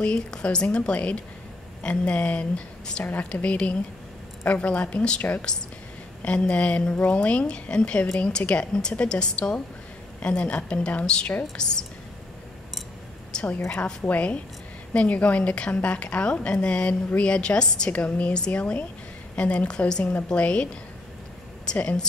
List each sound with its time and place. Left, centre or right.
0.0 s a woman's voice: centre
13.3 s a sound: centre
13.7 s a woman's voice: left